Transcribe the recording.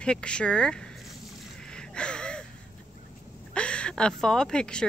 Picture, a fall picture.